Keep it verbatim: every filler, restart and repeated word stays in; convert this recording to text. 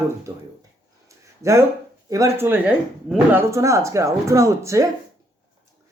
হয়ে ওঠে। যাই হোক, এবার চলে যাই মূল আলোচনা। আজকের আলোচনা হচ্ছে।